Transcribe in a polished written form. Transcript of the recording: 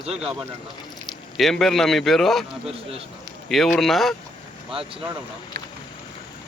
కాబట్టి అన్న. ఏం పేరునా మీ పేరు? నా పేరు సురేష్. ఏ ఊరునా? మా చిన్నవాడు.